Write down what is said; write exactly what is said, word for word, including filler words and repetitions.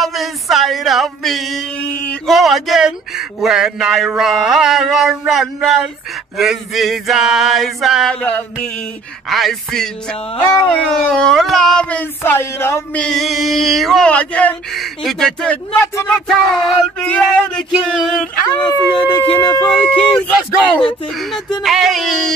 Inside of me. Oh, again, when I run, run, run, run, this desire inside of me. I see, oh, love inside of me. Oh, again, it take nothing at all, be the king. Oh, the king of all kings. Let's go. Hey.